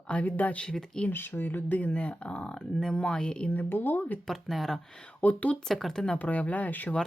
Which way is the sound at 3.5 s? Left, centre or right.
Left.